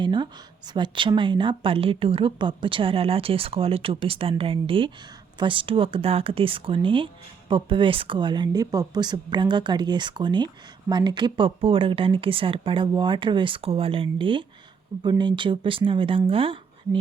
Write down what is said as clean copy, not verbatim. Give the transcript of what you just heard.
నేను స్వచ్ఛమైన పల్లెటూరు పప్పుచారు ఎలా చేసుకోవాలో చూపిస్తాను రండి. ఫస్ట్ ఒక దాక తీసుకొని పప్పు వేసుకోవాలండి. పప్పు శుభ్రంగా కడిగేసుకొని మనకి పప్పు ఉడకడానికి సరిపడా వాటర్ వేసుకోవాలండి. ఇప్పుడు నేను చూపిస్తున్న విధంగా.